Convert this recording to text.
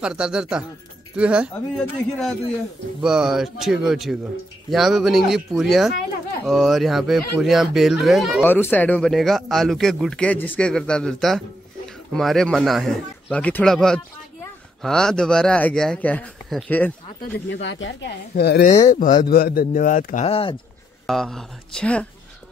करता धरता तू है अभी ये देख ही रहा है तू ये। बस ठीक हो ठीक हो। यहाँ पे बनेंगी पूरियाँ और यहाँ पे पूरियाँ बेल रहे हैं और उस साइड में बनेगा आलू के गुटके जिसके करता धरता हमारे मना है। बाकी थोड़ा बहुत हाँ दोबारा आ गया है क्या फिर? हाँ तो धन्यवाद यार, क्या है। अरे बहुत बहुत धन्यवाद कहा आज। अच्छा।